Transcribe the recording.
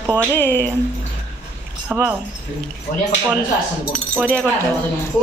ପରେ ହବ ଆଉ ପରିବା କଟା।